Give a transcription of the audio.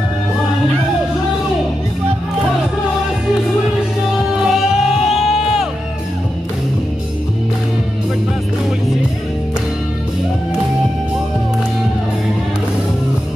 Хоть проснулись.